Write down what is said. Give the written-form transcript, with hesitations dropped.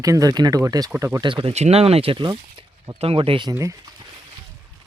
దొరికినట్టు కొట్టేసుకుంటా కొట్టేసుకుంటా. చిన్నగా ఉన్నాయి చెట్లు, మొత్తం కొట్టేసింది.